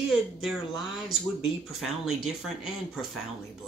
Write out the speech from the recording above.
Their lives would be profoundly different and profoundly blessed.